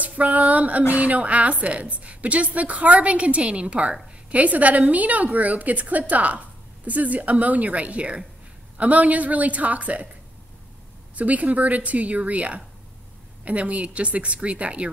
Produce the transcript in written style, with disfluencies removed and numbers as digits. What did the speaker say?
From amino acids, but just the carbon-containing part. Okay, so that amino group gets clipped off. This is ammonia right here. Ammonia is really toxic. So we convert it to urea, and then we just excrete that urea.